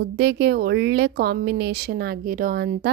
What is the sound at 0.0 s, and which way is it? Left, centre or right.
Speech, right.